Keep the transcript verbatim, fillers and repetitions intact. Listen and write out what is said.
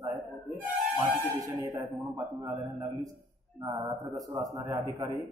आहेत व ते बार्शीच्या दिशेने येत आहेत म्हणून बातमी मिळाल्याने लागलीच रात्रगस्तवर असणारे अधिकारी.